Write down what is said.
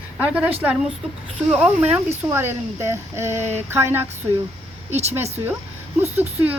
Arkadaşlar musluk suyu olmayan bir su var elimde. Kaynak suyu, içme suyu. Musluk suyu.